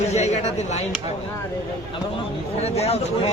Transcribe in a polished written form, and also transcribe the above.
জায়গাটাতে লাইন।